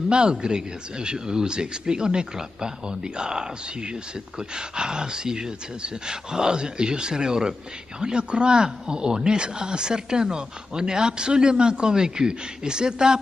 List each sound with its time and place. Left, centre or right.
0.1 s speech: right